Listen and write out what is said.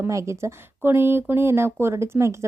मॅगीचं. कोणी कोणी ना कोरडीच मॅगी.